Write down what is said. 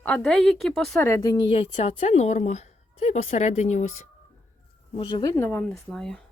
А деякі посередині яйця. Це норма. Це і посередині ось. Може, видно вам, не знаю.